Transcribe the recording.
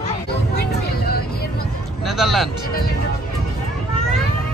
Netherland.